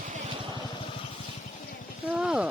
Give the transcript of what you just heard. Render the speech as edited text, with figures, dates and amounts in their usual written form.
โอ้